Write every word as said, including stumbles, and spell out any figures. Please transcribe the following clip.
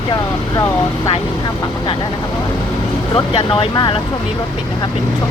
จะรอสายหนึ่งข้ามฝั่งอากาศได้นะคะเพราะว่ารถจะน้อยมากแล้วช่วงนี้รถติดนะคะ เป็นช่วง